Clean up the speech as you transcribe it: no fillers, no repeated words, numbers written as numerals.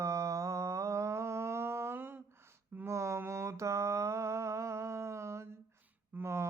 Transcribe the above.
Mumtaz.